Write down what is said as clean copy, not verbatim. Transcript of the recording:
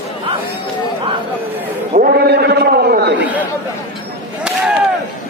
3 నిమిషముల ఉన్నది.